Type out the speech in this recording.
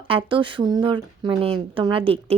এত সুন্দর, মানে তোমরা দেখতেই।